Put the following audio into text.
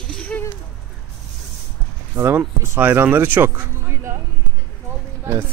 Adamın hayranları çok. Evet.